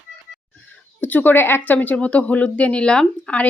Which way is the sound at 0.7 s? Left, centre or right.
Left.